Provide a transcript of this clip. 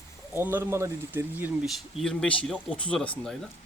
Onların bana dedikleri 25 ile 30 arasındaydı.